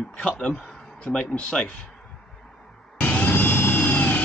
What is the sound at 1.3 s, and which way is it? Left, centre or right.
Speech, centre.